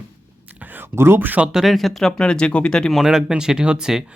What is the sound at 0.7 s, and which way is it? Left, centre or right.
Speech, right.